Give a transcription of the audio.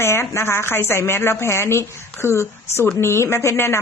มสนะคะ ใครใส่แมสแล้วแพ้นี่คือสูตรนี้แม่เพชรแนะนำ